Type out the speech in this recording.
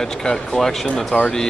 Edgecut collection that's already